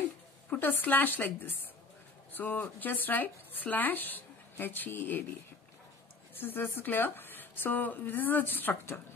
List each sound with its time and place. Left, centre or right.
0.5 s speech: left
6.3 s speech: left